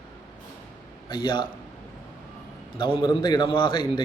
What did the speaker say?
ஐயா தவமிருந்த இடமாக.